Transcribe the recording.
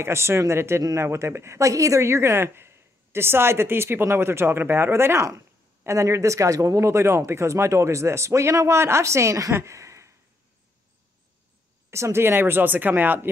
Assume that it didn't know what they... Like, either you're going to decide that these people know what they're talking about or they don't. And then this guy's going, well, no, they don't because my dog is this. Well, you know what? I've seen some DNA results that come out.